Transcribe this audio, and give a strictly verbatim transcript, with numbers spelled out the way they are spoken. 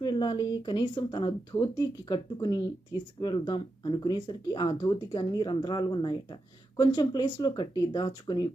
వెళ్ళాలి? కనీసం తన ధోతికి కట్టుకుని తీసుకువెళ్దాం అనుకునేసరికి ఆ ధోతికి అన్ని రంధ్రాలు ఉన్నాయట. కొంచెం ప్లేస్లో కట్టి దాచుకుని.